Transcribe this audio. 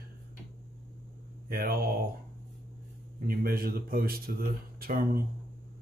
At all when you measure the post to the terminal.